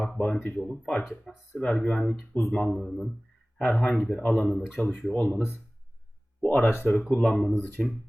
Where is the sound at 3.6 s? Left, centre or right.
Left.